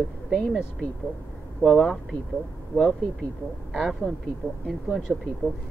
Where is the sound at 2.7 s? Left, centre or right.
Left.